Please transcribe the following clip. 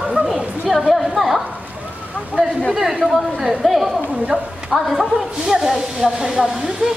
상품이 준비가 되어 있나요? 네, 준비되어 있다고 하는데 네. 어떤 상품이죠? 아, 네, 상품이 준비가 되어 있습니다. 저희가 뮤직